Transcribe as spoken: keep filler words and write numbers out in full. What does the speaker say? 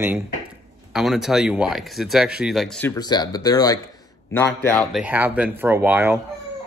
I wanna tell you why, because it's actually like super sad, but they're like knocked out. They have been for a while.